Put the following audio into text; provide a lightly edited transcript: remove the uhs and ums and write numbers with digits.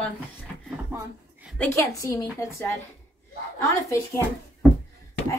On. They can't see me. That's sad. I want a fish cam. I